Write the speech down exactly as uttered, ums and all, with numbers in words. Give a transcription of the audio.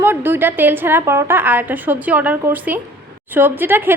মোট দুইটা তেল ছাড়া পরোটা আর একটা সবজি অর্ডার করছি। সবজিটা খেতে।